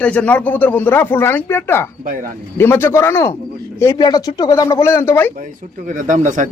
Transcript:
এই যে নর কবুতর বন্ধুরা, ফুল রানিং পেয়ারটা ভাই রানি। ডিম বাচ্চা করানো। এই পেয়ারটা ছোট্ট করে আমরা বলে দেন তো ভাই। ভাই ছোট্ট করে দামটা।